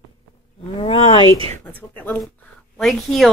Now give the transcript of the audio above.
All right, let's hope that little leg heals.